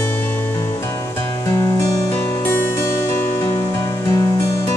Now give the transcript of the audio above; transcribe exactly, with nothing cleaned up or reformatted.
(no speech)